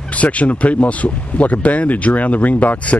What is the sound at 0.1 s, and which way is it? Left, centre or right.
Speech, left.